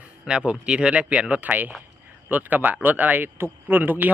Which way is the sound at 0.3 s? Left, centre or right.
Centre.